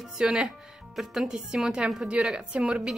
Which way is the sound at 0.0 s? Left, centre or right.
Centre.